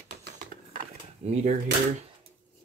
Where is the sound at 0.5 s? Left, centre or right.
Right.